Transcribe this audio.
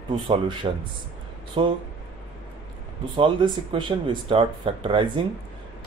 Two solutions. So to solve this equation, we start factorizing.